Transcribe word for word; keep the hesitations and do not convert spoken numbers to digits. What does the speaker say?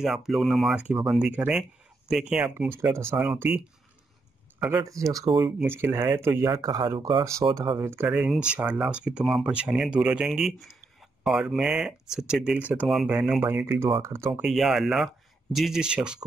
आप लोग नमाज की पाबंदी करें, देखें आपकी मुश्किलात आसान होती। अगर किसी शख्स को कोई मुश्किल है तो या कहारू का सौ दफ़ा विर्द करें, इंशाअल्लाह उसकी तमाम परेशानियाँ दूर हो जाएंगी। और मैं सच्चे दिल से तमाम बहनों भाइयों के लिए दुआ करता हूँ कि या अल्लाह जिस जिस शख्स को।